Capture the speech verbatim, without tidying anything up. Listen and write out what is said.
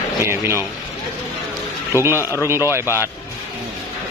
นี่พี่น้อง ถุงละหนึ่งร้อยบาท